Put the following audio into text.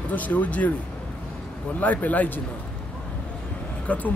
Tó ṣe ó jèrè bọ̀ láìpẹ́ láì jìnnà nǹkan tó.